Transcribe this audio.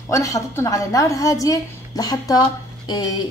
وأنا حاطتهم على نار هادية لحتى.